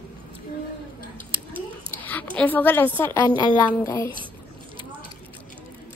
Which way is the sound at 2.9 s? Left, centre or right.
Centre.